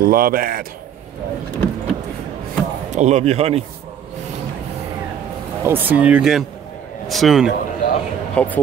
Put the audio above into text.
Love it. I love you, honey. I'll see you again soon. Hopefully.